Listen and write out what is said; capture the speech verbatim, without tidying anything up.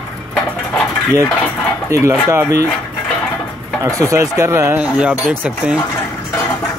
ये एक लड़का अभी एक्सरसाइज कर रहा है, ये आप देख सकते हैं।